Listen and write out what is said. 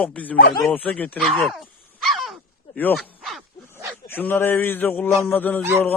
Bizim evde, olsa getireceğim. Yok. Şunları evinizde kullanmadığınız yorgan.